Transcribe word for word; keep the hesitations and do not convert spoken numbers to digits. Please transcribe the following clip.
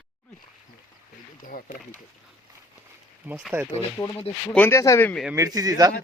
दहा अकरा क्विंटल. मस्त आहे थोडं. तोडमध्ये. कोणत्या साहेब हे मिरचीची जात?